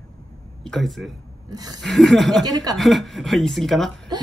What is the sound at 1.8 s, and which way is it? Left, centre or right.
Speech, centre.